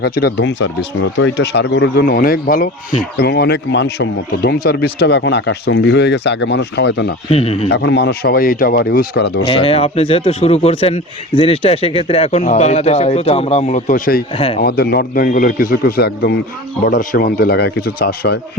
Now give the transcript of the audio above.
দেখাচ্ছি এটা ধুমসার বীজ। মূলত এটা ষাঁড় গরুর জন্য অনেক ভালো এবং অনেক মানসম্মত। ধুমসার বীজটাও এখন আকাশচুম্বী হয়ে গেছে, আগে মানুষ খাওয়াইতো না, এখন মানুষ সবাই এইটা আবার ইউজ করা ধরছে। হ্যাঁ, আপনি যেহেতু শুরু করছেন জিনিসটা, সেক্ষেত্রে এখন বাংলাদেশে এটা আমরা মূলত সেই আমাদের নর্থ বেঙ্গলের কিছু কিছু একদম বর্ডার সীমান্ত এলাকায় কিছু চাষ হয়।